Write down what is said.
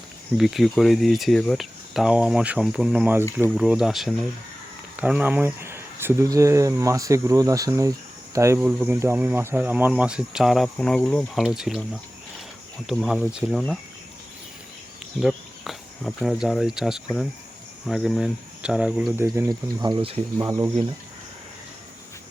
বিক্রি করে দিয়েছি এবার। তাও আমার সম্পূর্ণ মাছগুলো গ্রোথ আসে নাই, কারণ আমি শুধু যে মাছে গ্রোথ আসে নাই তাই বলবো, কিন্তু আমি আমার মাছের চারা পোনাগুলো ভালো ছিল না, অত ভালো ছিল না। যাক, আপনারা যারা এই চাষ করেন আগে মেন চারাগুলো দেখে নেবেন ভালো কি না।